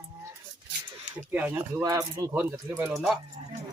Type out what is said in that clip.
แก้วยังถือว่ามงคลก็ถือไปแล้วเนาะ